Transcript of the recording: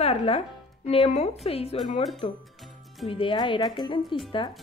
Nemo se hizo el muerto. Su idea era que el dentista